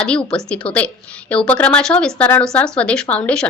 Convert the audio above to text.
आदी उपस्थित होते. या उपक्रमाच्या विस्तारानुसार स्वदेश फाउंडेशन.